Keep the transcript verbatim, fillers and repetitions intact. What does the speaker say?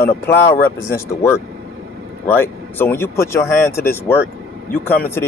The plow represents the work, right? So when you put your hand to this work, you come into this.